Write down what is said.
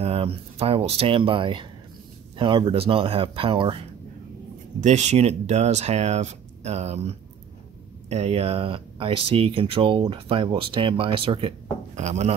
5-volt standby, however, does not have power. This unit does have a IC controlled 5-volt standby circuit. I'm not